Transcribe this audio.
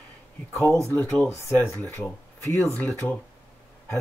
He calls little, says little, feels little, has